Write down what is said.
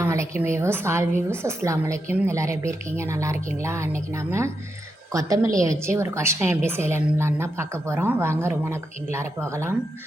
வலைக்கும் viewers, all viewers, அஸ்ஸலாமு அலைக்கும். எல்லோரும் எப்படி இருக்கீங்க? நல்லா இருக்கீங்களா? இன்றைக்கி நாம் கொத்தமல்லியை வச்சு ஒரு கஷாயம் எப்படி செய்யலாம்னு தான் பார்க்க போகிறோம். வாங்க ருமானா குக்கிங்லார போகலாம்.